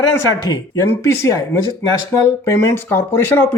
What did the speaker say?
साठी NPCI म्हणजे national payments corporation of.